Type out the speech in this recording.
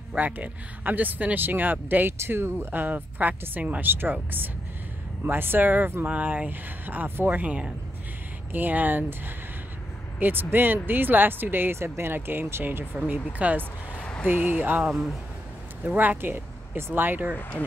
Racket. I'm just finishing up day 2 of practicing my strokes, my serve, my forehand. And these last 2 days have been a game changer for me because the racket is lighter and